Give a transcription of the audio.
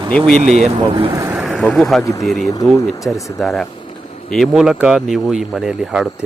ನೀವು ಇಲ್ಲಿ ಏನು ಮಗು ಹಾಗಿದ್ದೀರಿ ಎಂದು ಎಚ್ಚರಿಸಿದ್ದಾರೆ. ಈ ಮೂಲಕ ನೀವು ಈ ಮನೆಯಲ್ಲಿ ಹಾಡುತ್ತೀರಿ.